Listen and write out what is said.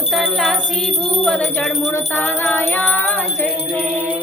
उतरलासी भूवर जडमुडता राया, जय देव.